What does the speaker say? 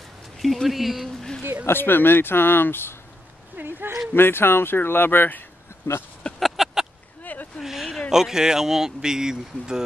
What do you get? I spent many times. Many times? Many times here at the library. No. Quit with the meter. Okay, I won't be the.